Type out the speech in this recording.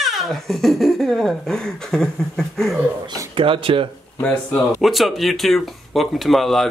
Gotcha. Messed up. What's up, YouTube? Welcome to my live.